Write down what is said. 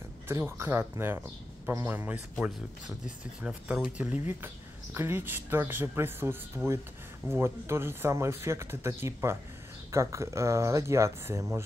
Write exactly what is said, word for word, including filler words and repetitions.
Трехкратная, по-моему, используется. Действительно, второй телевик. Глич также присутствует. Вот, тот же самый эффект, это типа как э, радиация, можно.